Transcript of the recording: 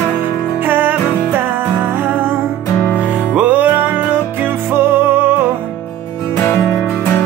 Haven't found what I'm looking for.